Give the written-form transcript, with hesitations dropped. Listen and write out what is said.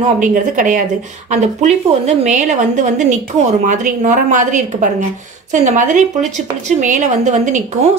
அப்படிங்கிறது கிடையாது. அந்த புளிப்பு வந்து மேலே வந்து வந்து நிற்கும், ஒரு மாதிரி நுர மாதிரி இருக்குது பாருங்கள். ஸோ இந்த மாதிரி புளிச்சு புளிச்சு மேலே வந்து வந்து நிற்கும்.